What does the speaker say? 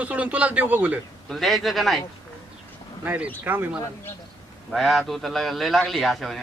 सोडून तुलाच देऊ बघुल. तुला द्यायचं का नाही? नाही रे, काम आहे मला. भया, तू तर लय लागली अशा.